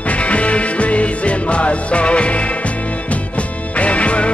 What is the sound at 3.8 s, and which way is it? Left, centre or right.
Music, left.